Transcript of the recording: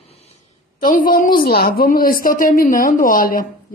Então vamos lá, eu estou terminando, olha.